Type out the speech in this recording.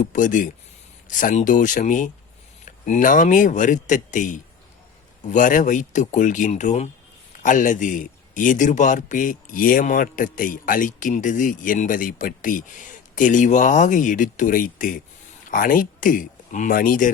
இருப்பது சந்தோஷமே, நாமே வருத்தத்தை வர வைத்து கொள்கின்றோம் அல்லது எதிர்பார்ப்பே ஏமாற்றத்தை அளிக்கின்றது என்பதை பற்றி தெளிவாக எடுத்துரைத்து அனைத்து மனிதர்.